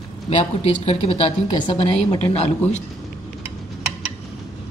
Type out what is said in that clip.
मैं आपको टेस्ट करके बताती हूँ कैसा बना है ये मटन आलू गोश्त।